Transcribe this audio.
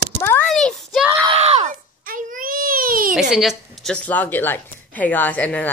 Melanie, stop! Irene! Listen, just vlog it like, hey guys, and then.